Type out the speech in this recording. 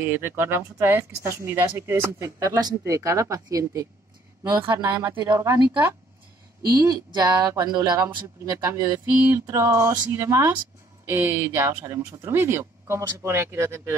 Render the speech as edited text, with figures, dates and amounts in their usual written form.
Recordamos otra vez que estas unidades hay que desinfectarlas entre cada paciente, no dejar nada de materia orgánica, y ya cuando le hagamos el primer cambio de filtros y demás, ya os haremos otro vídeo. ¿Cómo se pone aquí la temperatura?